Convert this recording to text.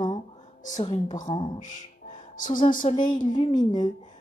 Sur une branche, sous un soleil lumineux.